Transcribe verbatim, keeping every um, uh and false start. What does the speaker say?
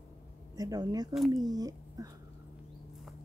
แต่ดอกเนี้ยก็มี